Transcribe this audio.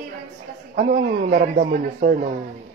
Ano ang naramdaman niyo, sir, nung